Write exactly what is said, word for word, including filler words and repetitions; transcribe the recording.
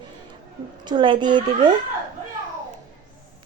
চুলায় দিয়ে দিবে।